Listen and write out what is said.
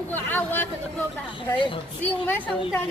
Caawa ka koob dhaha si meesha u.